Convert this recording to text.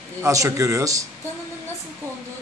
Az çok görüyoruz. Tanının nasıl konduğunu.